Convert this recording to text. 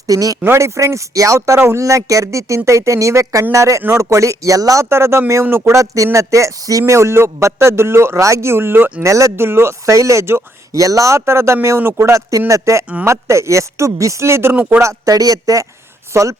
ನೋಡಿ ಫ್ರೆಂಡ್ಸ್, ಯಾವ ತರ ಹುಲ್ಲನ್ನ ಕೆರ್ದಿ ತಿಂತೈತೆ ನೀವೇ ಕಣ್ಣಾರೆ ನೋಡ್ಕೊಳ್ಳಿ. ಎಲ್ಲಾ ತರದ ಮೇವನ್ನು ಕೂಡ ತಿನ್ನತ್ತೆ. ಸೀಮೆ ಹುಲ್ಲು, ಭತ್ತದ ಹುಲ್ಲು, ರಾಗಿ ಹುಲ್ಲು, ನೆಲದ ಹುಲ್ಲು, ಸೈಲೇಜು ಎಲ್ಲಾ ತರದ ಮೇವನ್ನು ಕೂಡ ತಿನ್ನತ್ತೆ. ಮತ್ತೆ ಎಷ್ಟು ಬಿಸಿಲಿದ್ರು ಕೂಡ ತಡೆಯುತ್ತೆ. ಸ್ವಲ್ಪ.